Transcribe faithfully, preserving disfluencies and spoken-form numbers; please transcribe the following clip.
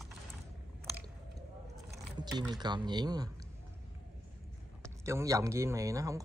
Chim này còm nhuyễn à. Trong dòng chim này nó không.